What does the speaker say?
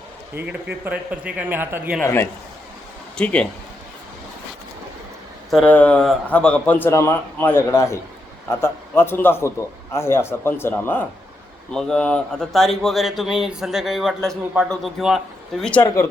इकडे पेपर आहेत, पण ते काय मी हातात घेणार नाहीत. ठीक आहे. तर हा बघा पंचनामा माझ्याकडे आहे. आता वाचून दाखवतो आहे असा पंचनामा. मग आता तारीख वगैरे तुम्ही संध्याकाळी वाटल्यास मी पाठवतो किंवा ते विचार करतो.